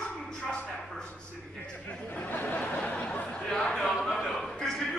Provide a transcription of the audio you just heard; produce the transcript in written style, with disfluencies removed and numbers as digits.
Can you trust that person sitting next to you? Yeah, I know. Because can you